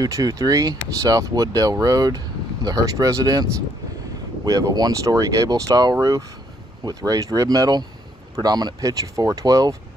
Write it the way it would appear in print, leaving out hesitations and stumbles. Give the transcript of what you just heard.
223 South Wooddale Road, the Hurst residence. We have a one-story gable style roof with raised rib metal, predominant pitch of 412.